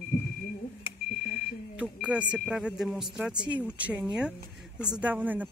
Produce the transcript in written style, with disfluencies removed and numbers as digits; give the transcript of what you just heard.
Тук се правят демонстрации и учения за даване на